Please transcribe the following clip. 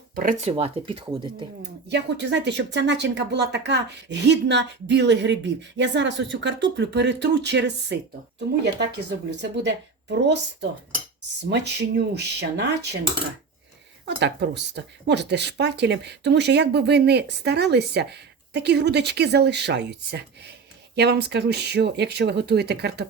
Працювати, підходити. Я хочу, знаєте, щоб ця начинка була така гідна білих грибів. Я зараз оцю картоплю перетру через сито. Тому я так і зроблю. Це буде просто смачнюща начинка. Отак просто. Можете шпателем, тому що як би ви не старалися, такі грудочки залишаються. Я вам скажу, що якщо ви готуєте картоплю,